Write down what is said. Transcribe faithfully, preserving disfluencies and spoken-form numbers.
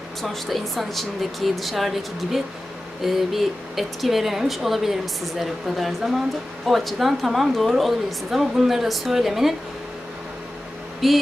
Sonuçta insan içindeki, dışarıdaki gibi bir etki verememiş olabilirim sizlere bu kadar zamandır. O açıdan tamam, doğru olabilirsiniz ama bunları da söylemenin bir